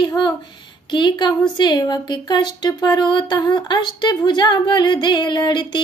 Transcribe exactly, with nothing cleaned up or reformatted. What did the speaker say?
हो। की कहूँ सेवक कष्ट परो तह अष्ट भुजा बल दे लड़ती।